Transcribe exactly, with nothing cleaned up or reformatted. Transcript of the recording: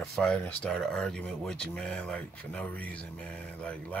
A fight and start an argument with you, man, like for no reason, man. Like,